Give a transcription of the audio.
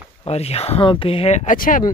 और यहाँ पे है, अच्छा।